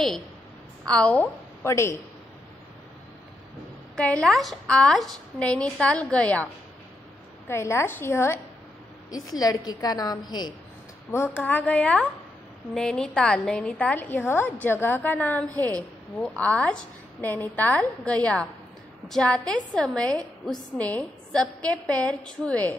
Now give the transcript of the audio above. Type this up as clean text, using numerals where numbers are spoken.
आओ पढ़े। कैलाश आज नैनीताल गया। कैलाश यह इस लड़के का नाम है। वह कहाँ गया? नैनीताल। नैनीताल यह जगह का नाम है। वो आज नैनीताल गया। जाते समय उसने सबके पैर छुए।